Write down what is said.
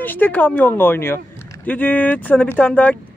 İşte kamyonla oynuyor. Düdüt, sana bir tane daha.